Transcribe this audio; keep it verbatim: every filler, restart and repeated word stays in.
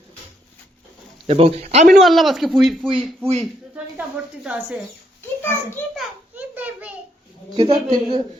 এবং আমিনু আনলাম আজকে ফুই ফুই ফুই। ভর্তি তো আছে। কিতা?